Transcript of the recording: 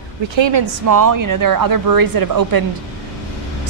We came in small. You know, there are other breweries that have opened.